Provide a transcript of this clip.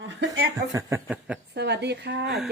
สวัสดีค่ะ